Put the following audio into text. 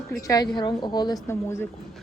Включають голосну музику.